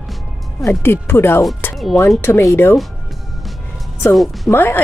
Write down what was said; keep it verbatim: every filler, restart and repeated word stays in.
I did put out one tomato. So my